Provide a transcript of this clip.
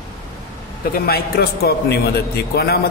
તો કે માઇક્રોસ્કોપની મદદથી. કોના?